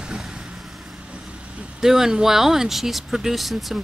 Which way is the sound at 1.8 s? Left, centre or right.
Centre.